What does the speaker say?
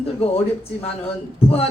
힘들고 어렵지만은.